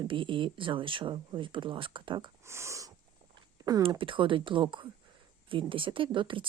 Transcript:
Собі і залишила. Ось, будь ласка, так. Підходить блок від 10 до 30.